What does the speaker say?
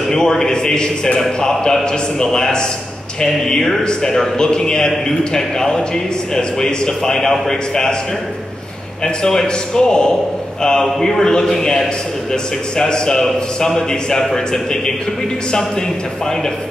New organizations that have popped up just in the last 10 years that are looking at new technologies as ways to find outbreaks faster. And so at Skoll, we were looking at the success of some of these efforts and thinking, could we do something to find a